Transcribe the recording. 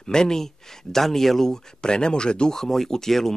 Meni, Danielu, prenemože duh moj u tijelu.